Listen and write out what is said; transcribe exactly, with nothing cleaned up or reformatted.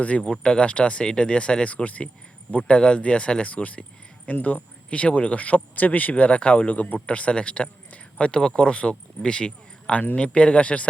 যে ভুট্টা গাছটা আছে এটা দিয়ে সাইলেজ করছি, ভুট্টা গাছ দিয়ে সাইলেজ করছি। কিন্তু হিসাব হইল সবচেয়ে বেশি বেড়া খাওয়া হইল ভুট্টার সাইলেজটা, হয়তো বা খরচও বেশি। আর নেপিয়ার ঘাসের।